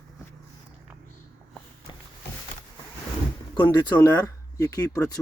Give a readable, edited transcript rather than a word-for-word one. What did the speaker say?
Кондиціонер, який працює.